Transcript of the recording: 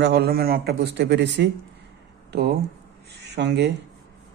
আমরা হলরুমের মাপটা বুঝতে পেরেছি। তো সঙ্গে।